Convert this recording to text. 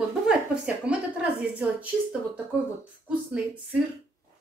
Вот, бывает по-всякому. Этот раз я сделала чисто вот такой вот вкусный сыр.